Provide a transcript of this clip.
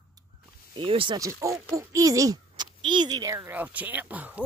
You're such a... Oh, easy. Easy there, girl, champ.